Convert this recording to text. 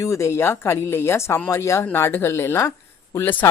யூதேயா, கலிலேயா, சமாரியா நாடுகள் எல்லாம் உள்ள.